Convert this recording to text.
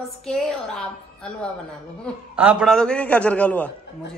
के और आप हलवा बना लो। आप बना दोगे क्या गाजर का हलवा? मुझे।